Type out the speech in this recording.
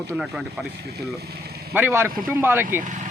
అవుతున్నటువంటి పరిస్థితుల్లో మరి వారి కుటుంబాలకి